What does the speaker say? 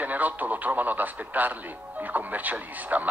Pianerottolo trovano ad aspettarli il commercialista.